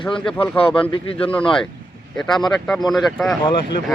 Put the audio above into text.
স্বজনকে ফল খাওয়াবো, আমি বিক্রির জন্য নয়। এটা আমার একটা মনের একটা ফল আসলে।